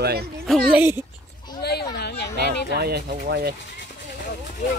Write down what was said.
Con ly. Con ly mà nào nhận đi. Quay đây, không quay đây.